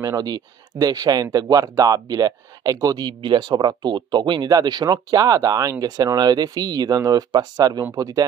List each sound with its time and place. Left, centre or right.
0.0 s speech: right
3.1 s speech: right